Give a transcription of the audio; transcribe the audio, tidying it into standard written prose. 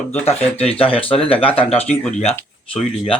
শব্দ থাকে, তে ইটা হেড স্যারে জাগাত আন্ডারস্ট্যান্ডিং করিয়া সই লইয়া।